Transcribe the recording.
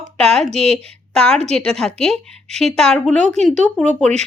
যে তার যেটা থাকে সেই তারগুলোও কিন্তু পুরো পরিষ্কার।